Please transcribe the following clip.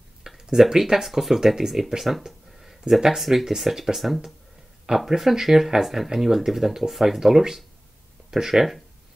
The pre-tax cost of debt is 8%. The tax rate is 30%. A preference share has an annual dividend of $5 per share.